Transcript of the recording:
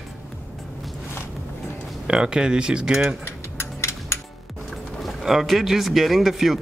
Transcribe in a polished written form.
Okay, this is good. Okay, just getting the